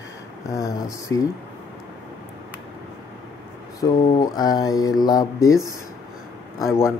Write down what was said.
See, so I love this. I want.